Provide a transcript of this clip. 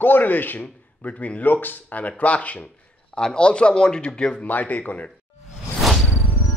Correlation between looks and attraction. And also I wanted to give my take on it.